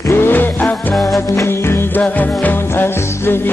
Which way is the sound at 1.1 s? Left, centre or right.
Left.